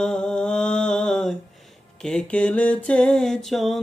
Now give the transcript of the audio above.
কে খেলেছে।